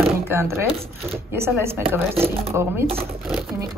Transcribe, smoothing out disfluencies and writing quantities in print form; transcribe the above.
Միկը ընտրեց։ Ես էլ այս մեկը վերցրի իմ կողմից։ Հիմիկ։